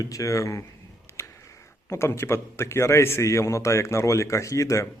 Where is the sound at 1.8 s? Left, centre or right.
Left.